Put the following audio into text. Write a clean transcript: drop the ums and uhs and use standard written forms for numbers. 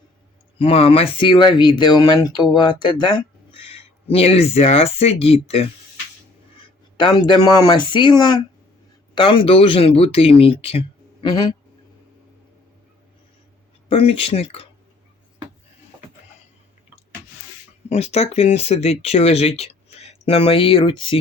Мама сіла відео монтувати, да? Нельзя сидіти. Там, де мама сіла, там должен бути і Мікі. Угу. Помічник. Ось так він і сидить чи лежить на моїй руці.